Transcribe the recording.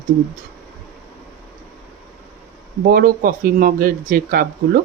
দুধ। বড় কফি মগের যে কাপগুলো।